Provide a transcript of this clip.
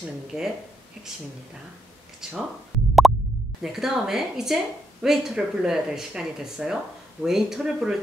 게 핵심입니다. 그쵸? 네, 그 다음에 이제 웨이터를 불러야 될 시간이 됐어요. 웨이터를 부를